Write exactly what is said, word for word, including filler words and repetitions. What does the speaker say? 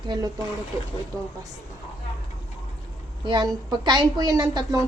Kaya lutong-luto po itong pasta. Yan, pagkain po yan ng tatlong